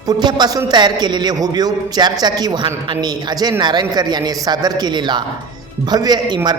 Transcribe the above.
पुठ्ठ्यापासून तयार केलेले हुबेहूब चारचाकी वाहन आणि अजय नारायणकर याने सादर केलेला भव्य इमारत.